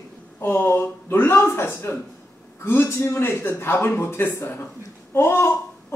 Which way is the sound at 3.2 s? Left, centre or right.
Left.